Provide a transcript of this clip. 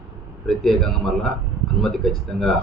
ప్రత్యేకంగా మళ్ళా అనుమతి ఖచ్చితంగా.